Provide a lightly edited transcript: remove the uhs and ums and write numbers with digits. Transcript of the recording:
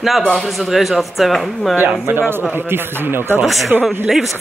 Nou, behalve dus dat reuzenrad op Taiwan. Maar ja, maar dat was objectief gezien ook gewoon. Dat was gewoon levensgevaarlijk.